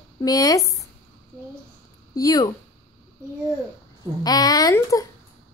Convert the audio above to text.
Miss. You. You. And.